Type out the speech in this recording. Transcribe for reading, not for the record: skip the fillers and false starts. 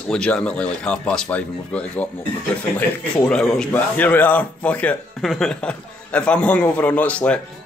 Legitimately like 5:30 and we've got to go up and open the booth in like 4 hours, but here we are, fuck it. If I'm hungover or not slept.